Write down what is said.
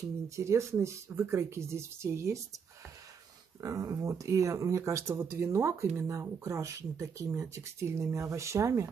Интересный. Выкройки здесь все есть. Вот. И мне кажется, вот венок именно украшен такими текстильными овощами.